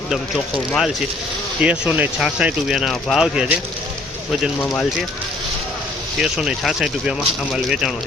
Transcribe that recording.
એકદમ ચોખ્ખો માલ છે. 1366 રૂપિયાના ભાવ થયા છે. વજનમાં માલ છે. 1366 રૂપિયામાં આ માલ વેચાણો છે.